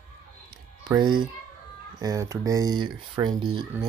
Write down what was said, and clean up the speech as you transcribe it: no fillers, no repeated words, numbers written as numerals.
Play today friend.